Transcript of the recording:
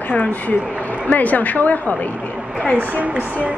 看上去卖相稍微好了一点，看鲜不鲜？